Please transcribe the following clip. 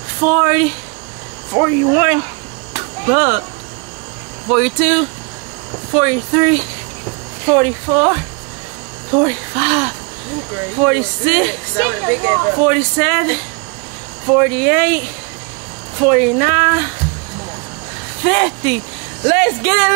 40, 41, but 42, 43, 44, 45, 46, 47, 48, 49, 50. Let's get it.